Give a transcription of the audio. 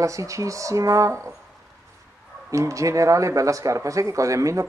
Classicissima, in generale bella scarpa. Sai che cosa? È meno